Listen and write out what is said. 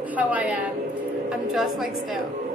How I am. I'm just like Steph.